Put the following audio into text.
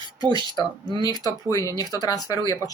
Wpuść to, niech to płynie, niech to transferuje.